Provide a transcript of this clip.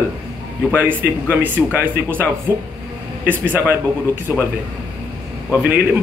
Yo pral resite pou granmesi, ou ka resite konsa, voup, espri sa parèt bò kote w, kisa w pral fè? W ap vin rele m.